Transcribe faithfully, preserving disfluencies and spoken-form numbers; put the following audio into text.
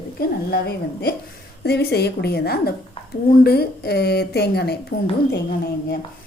நல்லாவே வந்து உதவி செய்யக்கூடியதான் அந்த பூண்டு தேங்காய் எண்ணெய், பூண்டும் தேங்காய் எண்ணெய்ங்க.